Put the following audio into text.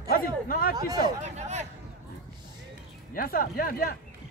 Vas-y, non, un qui sort. Bien ça, bien, bien.